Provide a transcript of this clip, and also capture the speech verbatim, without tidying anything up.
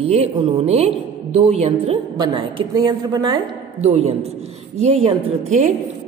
लिए उन्होंने दो यंत्र बनाए। कितने यंत्र बनाए? दो यंत्र। ये यंत्र थे।